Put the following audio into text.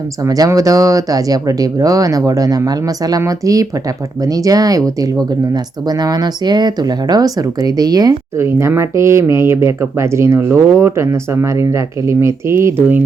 મજામાં બધો? તો આજે આપણો ઢેબરો અને વડોના માલ મસાલામાંથી ફટાફટ બની જાય એવો તેલ વગરનો નાસ્તો બનાવવાનો છે. તો લહડો શરૂ કરી દઈએ. તો એના માટે મેં અહીંયા 2 કપ બાજરીનો લોટ અને સમારીને રાખેલી મેથી ધોઈને.